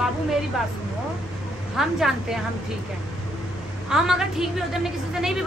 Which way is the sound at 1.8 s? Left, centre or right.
Centre.